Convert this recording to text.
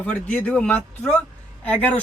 Offer দিয়ে দেবো মাত্র 1100।